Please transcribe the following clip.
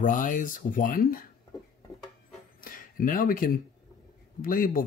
Rise 1. And now we can label